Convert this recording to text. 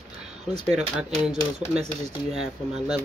Holy Spirit and Archangels, what messages do you have for my lovely